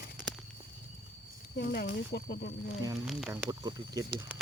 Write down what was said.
ยังดังอยู่กดกดกดอยู่ งานมันดังกดกดเจ็ดอยู่